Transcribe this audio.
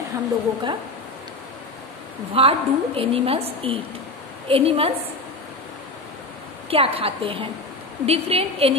हम लोगों का what do animals eat, animals क्या खाते हैं। डिफरेंट।